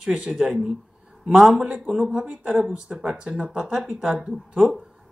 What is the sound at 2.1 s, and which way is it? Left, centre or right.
Speech, right.